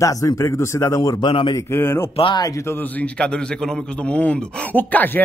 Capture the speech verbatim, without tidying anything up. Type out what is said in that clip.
Dados do emprego do cidadão urbano americano, o pai de todos os indicadores econômicos do mundo, o K G.